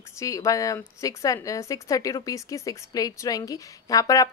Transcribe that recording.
630 rupees की 6 plates रहेंगी। यहाँ पर आप।